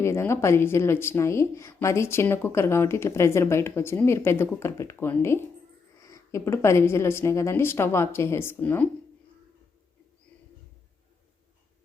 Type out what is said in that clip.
ఈ విధంగా 10 విజిల్లు వచ్చినాయి. మాది చిన్న కుక్కర్ కాబట్టి ఇట్లా ప్రెజర్ బయటకు వచ్చింది. మీరు పెద్ద కుక్కర్ పెట్టుకోండి. ఇప్పుడు 10 విజిల్లు వచ్చినాయి కదండి, స్టవ్ ఆఫ్ చేసేసుకుందాం.